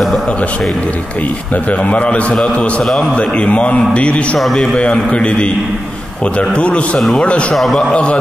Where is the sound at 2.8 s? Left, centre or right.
Centre.